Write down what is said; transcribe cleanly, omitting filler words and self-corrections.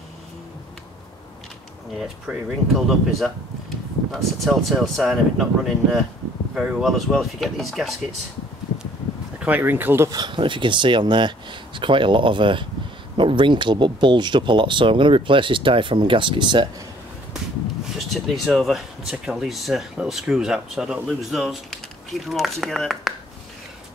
Yeah, it's pretty wrinkled up, is that? That's a telltale sign of it not running very well as well. If you get these gaskets, they're quite wrinkled up. I don't know if you can see on there, it's quite a lot of not wrinkled but bulged up a lot. So I'm going to replace this diaphragm and gasket set. Just tip these over and take all these little screws out so I don't lose those. Keep them all together.